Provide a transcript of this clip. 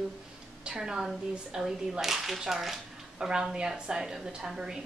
Turn on these LED lights, which are around the outside of the tambourine.